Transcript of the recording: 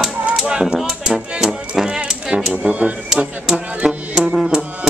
Cuando te tengo enfrente, mi cuerpo se paraliza.